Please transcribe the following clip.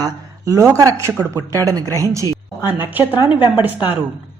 లోకరక్షకుడు పుట్టాడని గ్రహించి ఆ నక్షత్రాన్ని వెంబడిస్తారు.